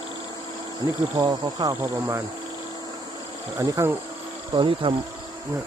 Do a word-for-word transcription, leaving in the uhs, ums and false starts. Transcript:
อันนี้คือพอคร่าวๆพอประมาณ อันนี้ข้างตอนที่ทำเนี่ย